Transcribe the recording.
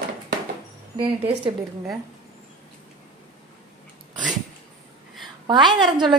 Biryani taste எப்படி இருக்குங்க? வாய் தரேன் சொல்லுங்க.